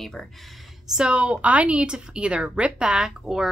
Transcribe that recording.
Neighbor. So I need to either rip back or